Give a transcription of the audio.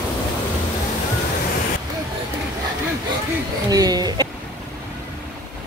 Yeah.